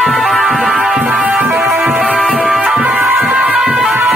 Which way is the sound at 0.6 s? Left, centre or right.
Centre.